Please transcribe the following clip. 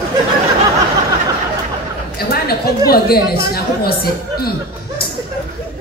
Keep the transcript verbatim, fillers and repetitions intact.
Ɛhɔ a na ɛkɔbɔɔ girl n'akyi. Nyankopɔn sɛ mm.